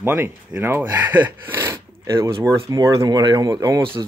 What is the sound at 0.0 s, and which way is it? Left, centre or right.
Speech, right.